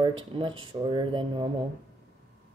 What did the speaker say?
Much shorter than normal.